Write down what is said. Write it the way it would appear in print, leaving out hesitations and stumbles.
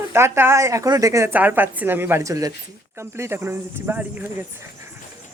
Tata. এখনো ডেকে যাচ্ছে, আর পাচ্ছি না, আমি বাড়ি চলে যাচ্ছি। কমপ্লিট, এখন আমি যাচ্ছি বাড়ি, হয়ে গেছে।